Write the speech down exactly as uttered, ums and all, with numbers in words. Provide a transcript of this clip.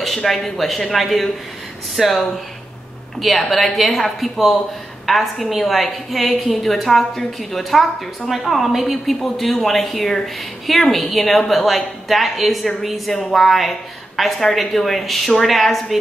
Should I do? What shouldn't I do? So yeah, but I did have people asking me like, hey, can you do a talk through? Can you do a talk through? So I'm like, oh, maybe people do want to hear hear me, you know? But like, that is the reason why I started doing short ass videos.